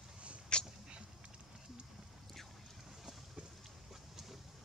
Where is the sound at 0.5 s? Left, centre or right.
Left.